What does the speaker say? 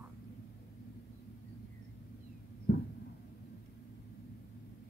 (no speech)